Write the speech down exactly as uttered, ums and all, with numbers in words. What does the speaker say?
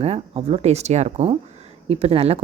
அவ்வளோ டேஸ்டியாக இருக்கும். இப்போ இது நல்லா.